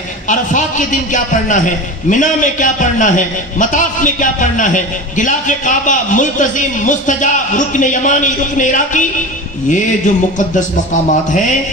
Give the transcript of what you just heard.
अरफात के दिन क्या पढ़ना है, मिना में क्या पढ़ना है, मताफ में क्या पढ़ना है, गिलाफ काबा, मुल्तज़िम, मुस्तजाब, रुकन यमानी, रुकन इराकी, ये जो मुक़द्दस मकामात हैं।